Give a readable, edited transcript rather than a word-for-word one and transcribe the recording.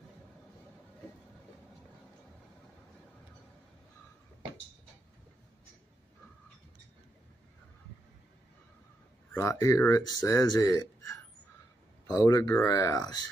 Right here it says it. Photographs.